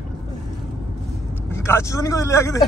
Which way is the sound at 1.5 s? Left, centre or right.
Centre.